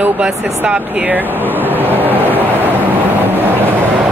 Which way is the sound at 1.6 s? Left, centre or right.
Right.